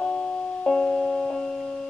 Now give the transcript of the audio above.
(no speech)